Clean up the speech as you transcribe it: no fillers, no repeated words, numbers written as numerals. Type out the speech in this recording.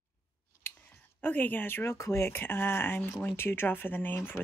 Okay, guys, real quick, I'm going to draw for the name for